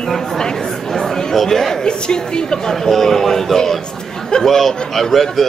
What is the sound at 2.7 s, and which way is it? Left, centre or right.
A man's voice, centre.